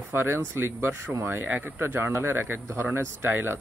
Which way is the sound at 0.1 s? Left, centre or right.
Right.